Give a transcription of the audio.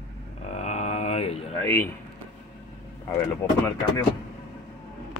Ay, ay, ay. A ver, ¿le puedo poner cambio?